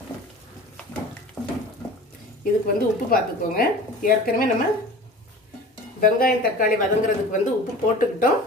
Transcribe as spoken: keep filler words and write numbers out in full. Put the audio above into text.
இதுக்கு வந்து உப்பு பார்த்துக்கோங்க. ஏற்கனவே நம்ம வெங்காயம் தக்காளி வதங்குறதுக்கு வந்து உப்பு போட்டுக்கிட்டோம்.